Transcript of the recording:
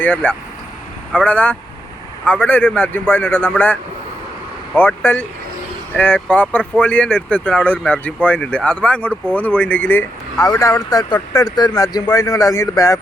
ക്ലിയറില്ല. അവിടെ അതാ അവിടെ ഒരു മെർജിങ് പോയിന്റ് ഉണ്ട്. നമ്മുടെ ഹോട്ടൽ കോപ്പർ ഫോളിയന്റെ അടുത്തെത്തുന്ന അവിടെ ഒരു മെർജിങ് പോയിന്റ് ഉണ്ട്. അഥവാ അങ്ങോട്ട് പോയിട്ടുണ്ടെങ്കിൽ അവിടുത്തെ തൊട്ടടുത്ത ഒരു മെർജിങ് പോയിന്റ് കൂടെ ഇറങ്ങിയിട്ട്.